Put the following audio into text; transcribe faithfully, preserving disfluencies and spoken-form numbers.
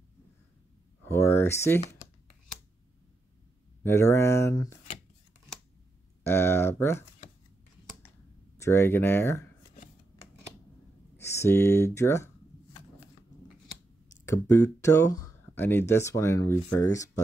Horsea, Nidoran, Abra, Dragonair, Seadra, Kabuto. I need this one in reverse, but